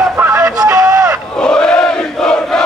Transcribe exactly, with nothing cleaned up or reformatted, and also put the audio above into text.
Plzeňské! To je Viktorka!